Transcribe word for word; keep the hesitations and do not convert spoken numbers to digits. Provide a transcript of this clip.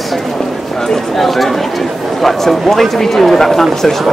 Right, so why do we deal with that as antisocial?